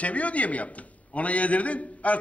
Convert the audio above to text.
Seviyor diye mi yaptın? Ona yedirdin. Artık.